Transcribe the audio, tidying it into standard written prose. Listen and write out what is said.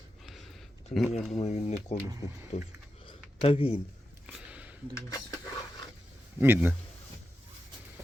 Та ні, я думаю, він не конусний точно. Та він. Дивись. Мідне.